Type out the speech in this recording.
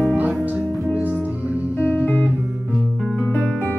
I'm too misty.